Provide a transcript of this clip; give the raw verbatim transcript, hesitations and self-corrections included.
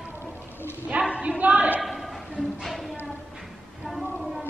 Yes, you got it.